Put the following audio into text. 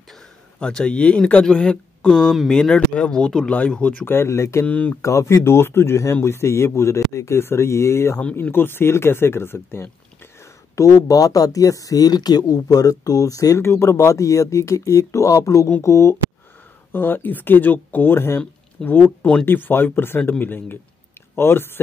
अच्छा, ये इनका जो है मेननेट जो है वो तो लाइव हो चुका है, लेकिन काफ़ी दोस्त जो हैं मुझसे ये पूछ रहे थे कि सर ये हम इनको सेल कैसे कर सकते हैं। तो बात आती है सेल के ऊपर, तो सेल के ऊपर बात ये आती है कि एक तो आप लोगों को इसके जो कोर हैं वो 25% मिलेंगे और।